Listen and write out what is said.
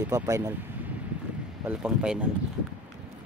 Di pa final. Wala pang final.